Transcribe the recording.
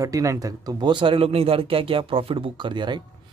39 तक। तो बहुत सारे लोग ने इधर क्या किया, प्रॉफिट बुक कर दिया, राइट।